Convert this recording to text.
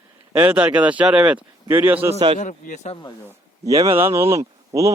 Evet arkadaşlar, evet. Görüyorsunuz sen. Çıkarıp yesem mi acaba? Yeme lan oğlum. Oğlum.